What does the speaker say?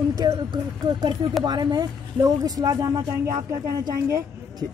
उनके कर्फ्यू के बारे में लोगों की सलाह जानना चाहेंगे, आप क्या कहना चाहेंगे?